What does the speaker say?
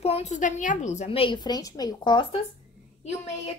Pontos da minha blusa, meio frente, meio costas e o meio.